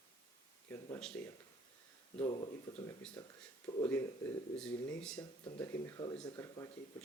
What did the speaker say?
І от бачите, як довго, і потім якось так один звільнився, там такий Михайлович Закарпаття, і